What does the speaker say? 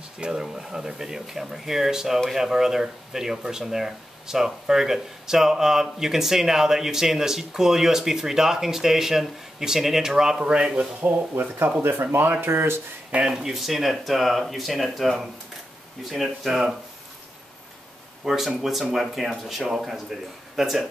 The other video camera here. So we have our other video person there. So very good. So you can see now that you've seen this cool USB 3 docking station. You've seen it interoperate with a couple different monitors, and you've seen it work with some webcams and show all kinds of video. That's it.